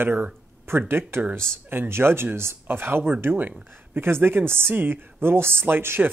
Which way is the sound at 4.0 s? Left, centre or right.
Right.